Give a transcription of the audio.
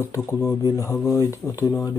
تقضى به الحوائج وتنال.